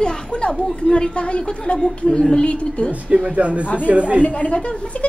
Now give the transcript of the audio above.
Aku nak booking dengan retire. Kau tengok dah booking Malay tutor. Sikit macam ada Habis dia kata masih.